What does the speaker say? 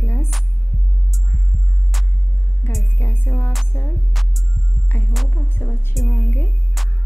Plus. Guys, कैसे हो आप सब? I hope आप सब अच्छे होंगे।